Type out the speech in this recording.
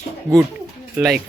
Good like.